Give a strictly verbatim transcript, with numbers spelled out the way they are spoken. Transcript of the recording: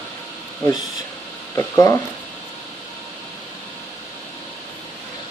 Ось така.